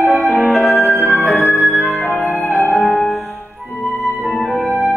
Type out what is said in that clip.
(no speech)